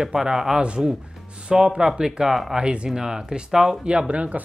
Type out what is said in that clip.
Separar a azul só para aplicar a resina cristal e a branca.